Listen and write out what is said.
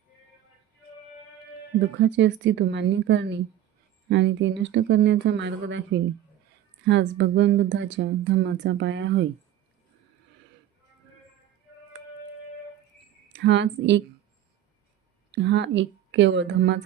दुःखाचे अस्तित्व मान्य करणे आणि ते नष्ट करण्याचा मार्ग दाखविणे हाच भगवान बुद्धाच्या धम्माचा पाया होय. हा एक केवळ धम्माचा.